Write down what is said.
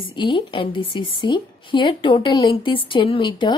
E and this is C. Here total length is 10 meter.